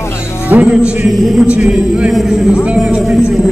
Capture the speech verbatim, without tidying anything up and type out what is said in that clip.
Budući, budući najbrži dostavljač pice u